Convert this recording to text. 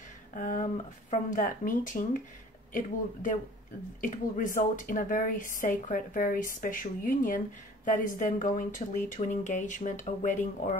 From that meeting, it will result in a very sacred, very special union that is then going to lead to an engagement, a wedding, or